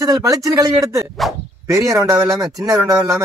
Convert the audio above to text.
பளிச்சுன்னு கழுவி எடுத்து. பெரிய ரவுண்டாவும் இல்லாம சின்ன ரவுண்டாவும் இல்லாம.